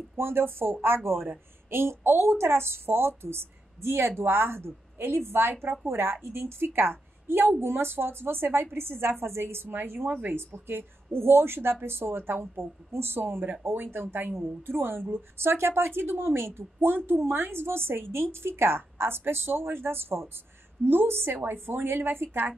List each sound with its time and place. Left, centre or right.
0.2 s a woman's voice: right
9.7 s a woman's voice: right
10.5 s speech: right